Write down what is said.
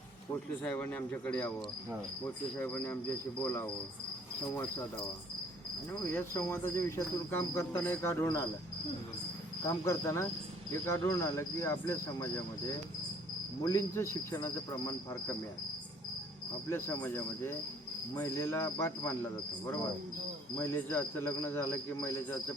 भोसले साहेबांनी आमच्याकडे यावं, भोसले साहेबांनी आमच्याशी बोलावं, संवाद साधावा. आणि मग या संवादाच्या विषयातून काम करताना एक आढळून आलं की आपल्या समाजामध्ये मुलींचं शिक्षणाचं प्रमाण फार कमी आहे. आपल्या समाजामध्ये महिलेला बाट मानला जातो, बरोबर? महिलेचं आजचं लग्न झालं की महिलेचं आजचं.